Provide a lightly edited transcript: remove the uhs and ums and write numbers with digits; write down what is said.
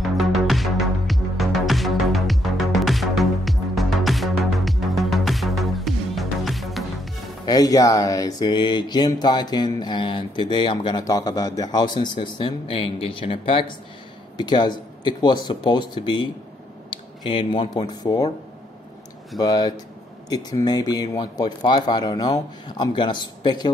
Hey guys, it's Jim Titan, and today I'm gonna talk about the housing system in Genshin Impact because it was supposed to be in 1.4, but it may be in 1.5, I don't know. I'm gonna speculate.